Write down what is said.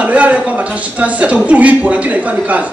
Yale kwamba taasisi ya TAKUKURU ipo lakini haifanyi kazi.